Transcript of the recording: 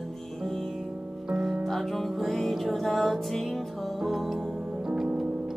里，它终会走到尽头。